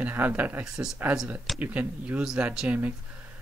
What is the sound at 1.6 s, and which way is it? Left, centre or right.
Speech, centre.